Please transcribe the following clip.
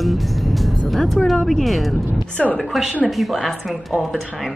So that's where it all began. So the question that people ask me all the time